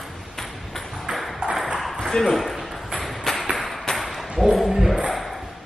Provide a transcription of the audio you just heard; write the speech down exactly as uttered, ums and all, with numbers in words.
Zero. Hoch vier.